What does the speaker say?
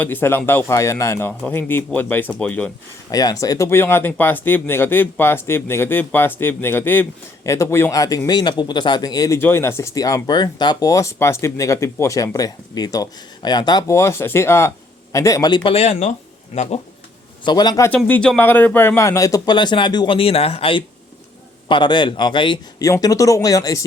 Isa lang daw kaya na, no? So, hindi po advisable yun. Ayan. So, ito po yung ating positive, negative, positive, negative, positive, negative. Ito po yung ating main na pupunta sa ating Elejoy na 60 ampere. Tapos, positive, negative po, syempre, dito. Ayan. Tapos, hindi, mali pala yan, no? Nako. So, walang katsong video, mga repairman, no? Ito pala yung sinabi ko kanina ay parallel, okay? Yung tinuturo ko ngayon ay